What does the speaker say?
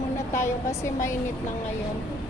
Muna tayo kasi mainit na ngayon.